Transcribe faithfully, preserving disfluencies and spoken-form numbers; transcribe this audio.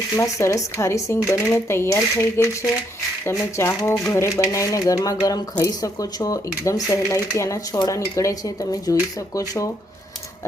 માં સરસ ખારી સિંગ બનીને તૈયાર થઈ ગઈ છે. તમે ચાહો ઘરે બનાવીને ગરમા ગરમ ખાઈ શકો છો. એકદમ સહેલાઈથી આના છોડા નીકળે છે, તમે જોઈ શકો છો.